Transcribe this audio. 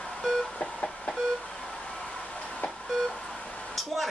20.